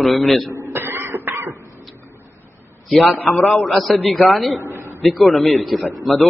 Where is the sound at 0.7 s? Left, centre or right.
Right.